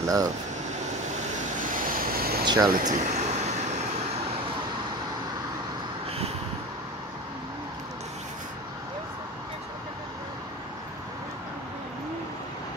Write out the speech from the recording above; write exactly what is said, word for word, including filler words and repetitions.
Love. Charity.